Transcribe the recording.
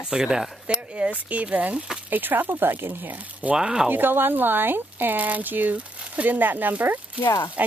Look at that. There is even a travel bug in here. Wow. You go online and you put in that number. Yeah. And